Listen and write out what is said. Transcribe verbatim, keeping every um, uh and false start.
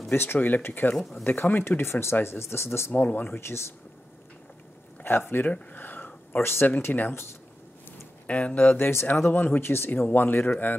Bistro electric kettle. They come in two different sizes. This is the small one, which is half liter or seventeen ounce, and uh, there's another one which is you know one liter and